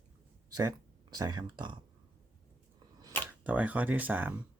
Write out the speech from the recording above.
เซตใส่คำตอบ ต่อไปข้อที่ 3